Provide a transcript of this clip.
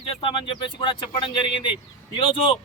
చేస్తామని చెప్పేసి కూడా చెప్పడం జరిగింది. ఈరోజు.